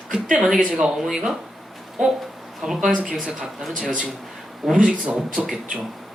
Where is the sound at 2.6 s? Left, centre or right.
Centre.